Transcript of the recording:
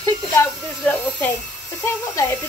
Picked it up with this little thing. But tell you what though, it'd be